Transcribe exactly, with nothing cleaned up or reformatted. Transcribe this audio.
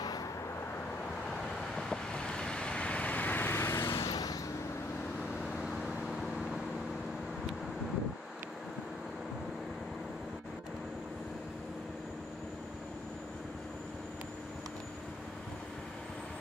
(no speech)